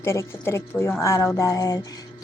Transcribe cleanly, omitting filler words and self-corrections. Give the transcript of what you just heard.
Tirik na tirik po yung araw dahil.